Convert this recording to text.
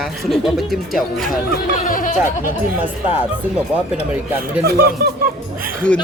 สรุปว่าเป็นจิ้มแจ่วของฉัน จากน้ำจิ้มมัสตาร์ดซึ่งแบบว่าเป็นอเมริกันไม่ได้เรื่อง คืน